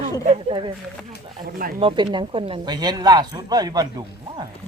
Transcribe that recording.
บ่เป็นหยังคนนั้น ไปเห็นล่าสุดว่าอยู่บ้านดุงมา